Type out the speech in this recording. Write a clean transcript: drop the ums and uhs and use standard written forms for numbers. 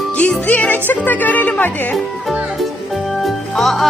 Gizli yere çık da görelim hadi. Aa.